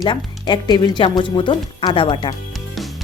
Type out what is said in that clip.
দিলাম 1 টেবিল চামচ মতন আদা বাটা।